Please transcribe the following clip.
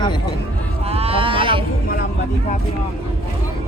ของหมอลำทุกหมอลำสวัสดีครับพี่น้อง